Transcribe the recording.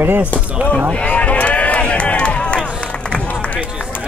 It is. No.